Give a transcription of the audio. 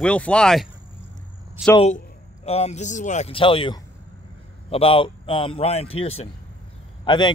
Will fly. So this is what I can tell you about Ryan Pearson. I think.